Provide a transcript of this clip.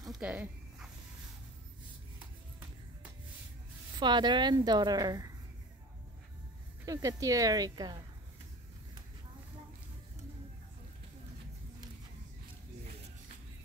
Okay. Father and daughter. Look at you, Erica.